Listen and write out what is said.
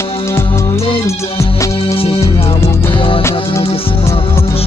Take me out one way or another, nigga, some motherfucking.